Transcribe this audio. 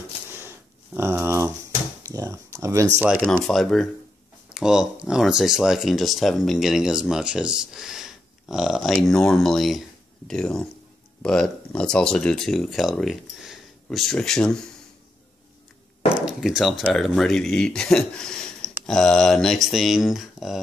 Yeah, I've been slacking on fiber. Well, I wouldn't say slacking, just haven't been getting as much as I normally do. But that's also due to calorie restriction. You can tell I'm tired. I'm ready to eat. Next thing,